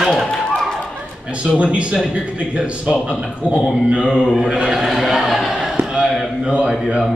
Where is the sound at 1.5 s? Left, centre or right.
Right.